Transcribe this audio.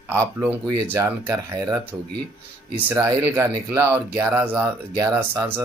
आप लोगों को ये जानकर हैरत होगी, इसराइल का निकला और 11 साल से।